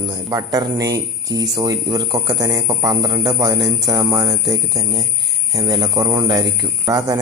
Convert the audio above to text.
Butter, നെയ്, cheese oil ഇവർക്കൊക്കെ തന്നെ ഇപ്പോൾ 12-15 ശതമാനത്തേക്ക് തന്നെ വിലക്കുറവുണ്ടായിരിക്കും. കൂടാതെ തന്നെ.